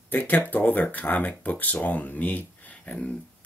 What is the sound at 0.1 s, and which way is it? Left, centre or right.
Speech, left.